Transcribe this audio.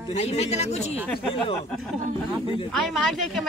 Ahí mete la cuchilla. Ay, Max, es que me